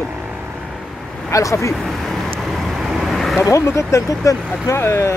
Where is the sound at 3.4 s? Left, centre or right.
Left.